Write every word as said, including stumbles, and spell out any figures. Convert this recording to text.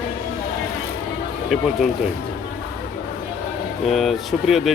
এ পর্যন্তই। সুপ্রিয়।